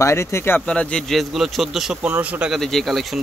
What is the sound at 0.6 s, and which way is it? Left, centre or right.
Speech, centre.